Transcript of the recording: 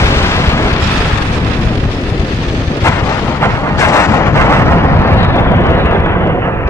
(no speech)